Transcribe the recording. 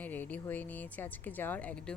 Ready হয়ে নিয়েছি। আজকে যাওয়ার একদম।